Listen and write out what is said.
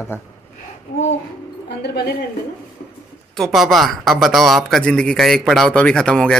था। वो अंदर बने रहने देना। तो पापा अब बताओ, आपका जिंदगी का एक पड़ाव तो अभी खत्म हो गया।